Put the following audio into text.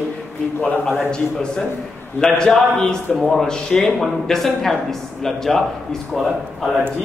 We call a Alajji person. Lajja is the moral shame. One who doesn't have this lajja is called a Alajji.